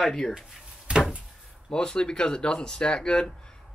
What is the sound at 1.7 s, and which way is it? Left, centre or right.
Speech, centre.